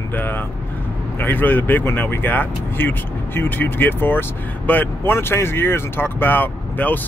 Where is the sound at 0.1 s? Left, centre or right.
Left.